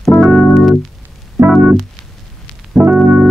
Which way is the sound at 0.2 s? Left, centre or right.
Centre.